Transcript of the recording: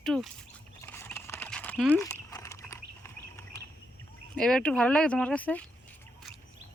একটু। এবার একটু ভালো লাগে তোমার কাছে?